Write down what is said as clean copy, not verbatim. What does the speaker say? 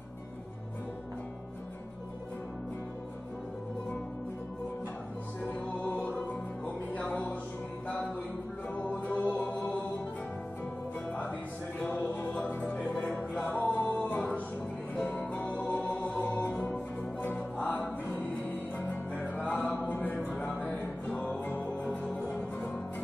A ti, Señor, con miña voz gritando imploro. A ti, Señor, en meu clamor suplico. A ti derramo meu lamento.